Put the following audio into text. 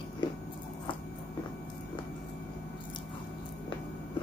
(no speech)